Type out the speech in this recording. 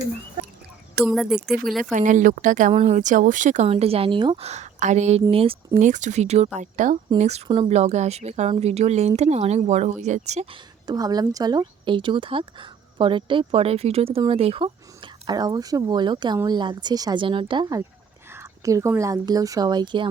তোমরা দেখতে পেলে ফাইনাল লুকটা কেমন হয়েছে, অবশ্যই কমেন্টে জানিও। আর এর নেক্সট ভিডিওর পার্টটা নেক্সট কোনো ব্লগে আসবে, কারণ ভিডিও লেন্থ না অনেক বড় হয়ে যাচ্ছে। তো ভাবলাম চলো এইটুকু থাক, পরেরটাই পরের ভিডিওতে তোমরা দেখো। আর অবশ্যই বলো কেমন লাগছে সাজানোটা আর কীরকম লাগলো সবাইকে।